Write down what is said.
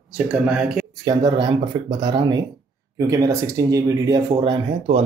Check करना है कि इसके अंदर रैम परफेक्ट बता रहा नहीं, क्योंकि मेरा 16 GB DDR4 RAM है तो।